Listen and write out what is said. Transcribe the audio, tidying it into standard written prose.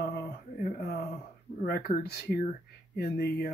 records here in the